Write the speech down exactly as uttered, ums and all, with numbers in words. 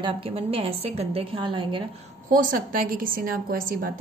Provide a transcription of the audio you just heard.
आपके मन में ऐसे गंदे ख्याल आएंगे ना, हो सकता है कि किसी ने आपको ऐसी बातें।